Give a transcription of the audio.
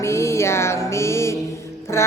นี้อย่างนี้ พระ